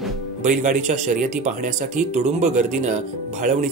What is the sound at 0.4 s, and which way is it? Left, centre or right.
Speech, centre.